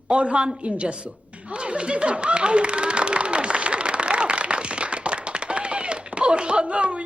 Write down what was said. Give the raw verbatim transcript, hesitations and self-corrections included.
Orhan İncesu. Orhan'ım.